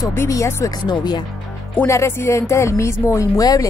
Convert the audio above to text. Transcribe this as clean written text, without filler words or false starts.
Vivía su exnovia, una residente del mismo inmueble.